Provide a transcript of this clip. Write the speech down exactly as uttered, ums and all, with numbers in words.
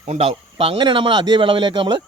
ഉണ്ടാവും. അപ്പം അങ്ങനെയാണ് നമ്മൾ അധിക വിളവിലേക്ക് നമ്മൾ.